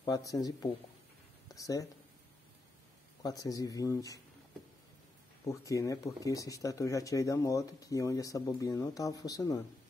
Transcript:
400 e pouco, tá certo? 420. Por quê, né? Porque esse extrator eu já tirei da moto, que onde essa bobina não tava funcionando.